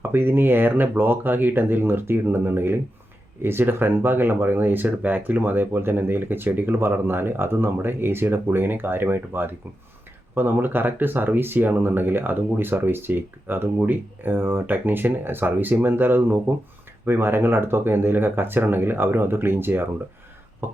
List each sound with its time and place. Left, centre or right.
0.0 s speech: right